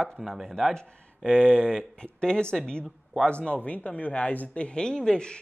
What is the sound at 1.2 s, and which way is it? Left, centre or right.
Speech, left.